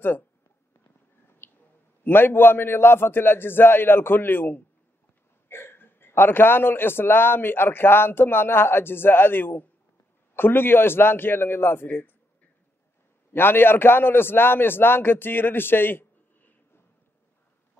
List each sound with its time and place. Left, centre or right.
1.4 s a sound: left
2.0 s a man's voice: left
13.3 s a man's voice: left